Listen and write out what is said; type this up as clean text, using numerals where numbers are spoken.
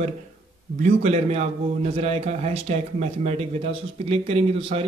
Blue colour में आपको नज़र आएगा #मैथमेटिकविदअस, उस पर क्लिक करेंगे तो सारी।